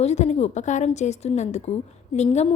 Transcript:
తనకి ఉపకారం చేస్తున్నందుకు లింగము.